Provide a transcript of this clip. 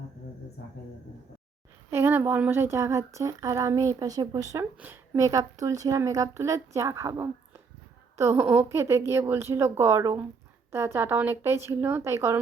এখানে বরমশাই চা খাচ্ছে আর আমি এই পাশে বসে মেকআপ তুলছিলাম, মেকআপ তুলে চা খাবো। তো ও খেতে গিয়ে বলছিল গরম, তা চাটা অনেকটাই ছিল তাই গরম।